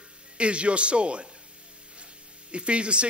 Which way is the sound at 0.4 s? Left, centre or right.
Right.